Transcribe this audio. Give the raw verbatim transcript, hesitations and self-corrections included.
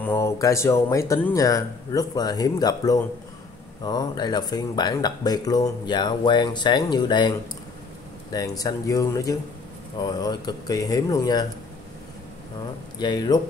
Hồ Casio máy tính nha, rất là hiếm gặp luôn. Đó, đây là phiên bản đặc biệt luôn, dạ quang sáng như đèn, đèn xanh dương nữa chứ. Trời ơi, cực kỳ hiếm luôn nha. Đó, dây rút.